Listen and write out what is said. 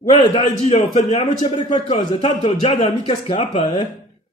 Uè, dai Gino, fermiamoci a bere qualcosa, tanto Giada mica scappa, eh.